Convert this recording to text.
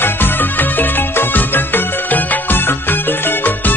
(no speech)